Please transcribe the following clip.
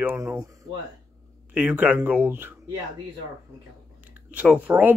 Don't know. What? The Yukon Gold. Yeah, these are from California. So for all